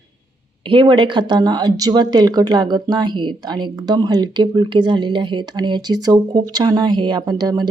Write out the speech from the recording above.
हे वडे खाताना अजिबात तेलकट लागत नाहीत आणि एकदम हलके फुलके झालेले आहेत आणि याची चव खूप छान आहे. आपण त्यामध्ये.